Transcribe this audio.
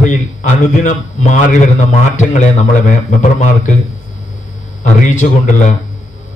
അനുദിനം മാറി വരുന്ന മാറ്റങ്ങളെ നമ്മളെ മെമ്പർമാർക്ക് അറിയിച്ചുകൊണ്ടുള്ള.